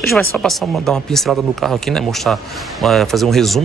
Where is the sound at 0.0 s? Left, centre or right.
Centre.